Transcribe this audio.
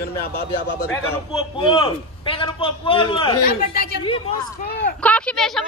Minha baba e a baba do Pega no popô! Pega no popô, mano! Qual que beija